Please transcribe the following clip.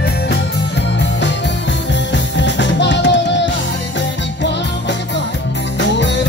Ma dove vai? Vieni qua, ma che fai? Dove